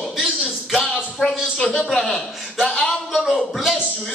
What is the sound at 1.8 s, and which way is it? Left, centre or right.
Speech, centre.